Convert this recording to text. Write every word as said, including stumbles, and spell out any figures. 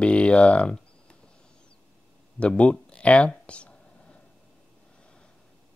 Be uh, the boot apps.